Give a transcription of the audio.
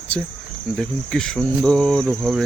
দেখুন কি সুন্দরভাবে।